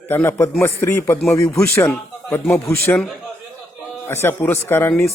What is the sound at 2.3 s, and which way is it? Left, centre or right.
Speech, left.